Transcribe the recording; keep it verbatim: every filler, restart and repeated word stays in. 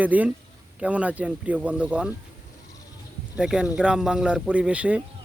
দিন কেমন আছেন প্রিয় বন্ধুগণ? দেখেন গ্রাম বাংলার পরিবেশে।